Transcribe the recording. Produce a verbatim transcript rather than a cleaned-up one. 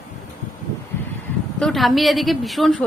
তো ঠাম্মির এদিকে ভীষণ।